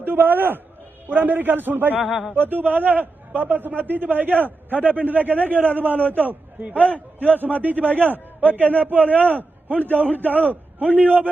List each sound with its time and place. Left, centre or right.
0.0 s a man's voice: right
2.0 s a man's voice: centre
2.3 s a man's voice: right